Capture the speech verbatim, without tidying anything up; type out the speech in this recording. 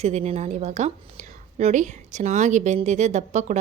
ನಾನಿವಾಗ. ನೋಡಿ, ಚೆನ್ನಾಗಿ ಬೆಂದಿದೆ, ದಪ್ಪ ಕೂಡ.